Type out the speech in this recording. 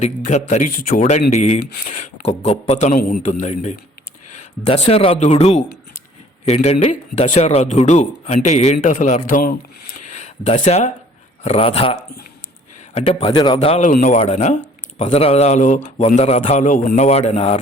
సరిగ్గా తరిచి చూడండి, ఒక గొప్పతనం ఉంటుందండి. దశరథుడు ఏంటండి? దశరథుడు అంటే ఏంటి అసలు అర్థం? దశ రథ అంటే 10 రథాలు ఉన్నవాడనా? 10 రథాలు 100 రథాలు ఉన్నవాడనా?